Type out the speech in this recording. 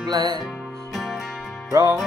Glass.